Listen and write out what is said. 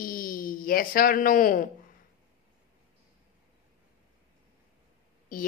Yes or no?